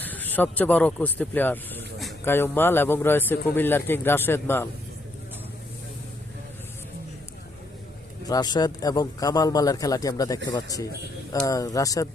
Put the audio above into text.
সবচেয়ে বড় কুস্তি প্লেয়ার কায়ুম মাল এবং রয়েছে কুমিল্লার কিং রাশেদ মাল। রাশেদ এবং কামাল মালের খেলাটি আমরা দেখতে পাচ্ছি। রাশেদ।